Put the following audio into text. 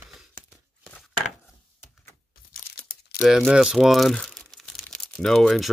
Then this one, no interest.